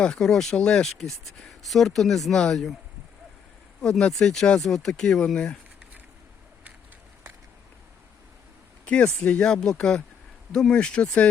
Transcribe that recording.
Хороша лежкість. Сорту не знаю. От на цей час от такі вони. Кислі яблука. Думаю, що це.